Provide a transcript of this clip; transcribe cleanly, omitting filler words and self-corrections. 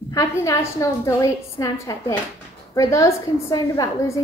Happy National Delete Snapchat Day. For those concerned about losing